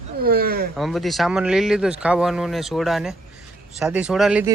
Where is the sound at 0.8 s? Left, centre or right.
Centre.